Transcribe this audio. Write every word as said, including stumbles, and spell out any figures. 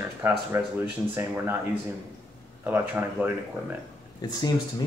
Passed a resolution saying we're not using electronic voting equipment. It seems to me.